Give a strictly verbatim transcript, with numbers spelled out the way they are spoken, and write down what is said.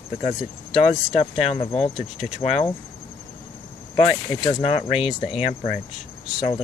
because it does step down the voltage to twelve, but it does not raise the amperage. So the